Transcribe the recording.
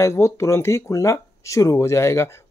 वो तुरंत ही खुलना शुरू हो जाएगा।